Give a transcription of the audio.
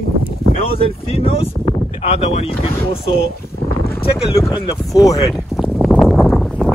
Males and females. The other one, you can also take a look on the forehead.